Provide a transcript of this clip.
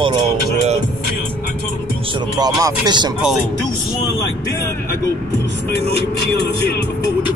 Over there. Should have brought my fishing pole. Deuce one like Dion. I go Bruce Wayne on your peons. Yeah, I fuck with the